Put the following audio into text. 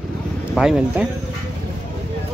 भाई मिलते हैं।